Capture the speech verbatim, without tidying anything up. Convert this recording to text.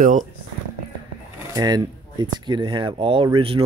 Built, and it's gonna have all original.